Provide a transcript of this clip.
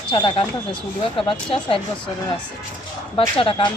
বাচ্চাটা কান্দতেছে, ছোটো একটা বাচ্চা, 4 বছরের আছে বাচ্চাটা।